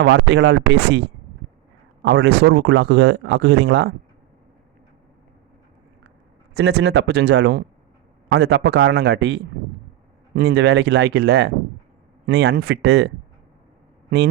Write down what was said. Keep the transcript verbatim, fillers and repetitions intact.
வார்த்தைகளால் பேசி அவர்களை சோர்வுக்குள்ளாக்குக ஆக்குகிறீங்களா? சின்ன சின்ன தப்பு செஞ்சாலும் அந்த தப்பை காரணம் காட்டி, நீ இந்த வேலைக்கு லாய்க்கு இல்லை, நீ அன்ஃபிட்டு, நீ.